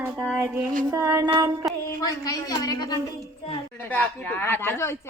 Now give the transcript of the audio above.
കാര്യം കാണാൻ. അതാ ചോദിച്ചേ.